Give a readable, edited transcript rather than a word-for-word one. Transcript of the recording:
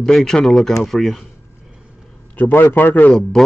Bank trying to look out for you. Jabari Parker, the